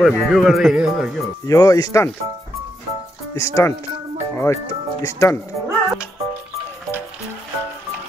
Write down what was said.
Video गर्दै हिँडेको के हो? यो stunt stunt stunt.